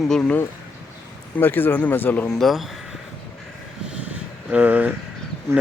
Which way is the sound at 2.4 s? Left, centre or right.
Centre.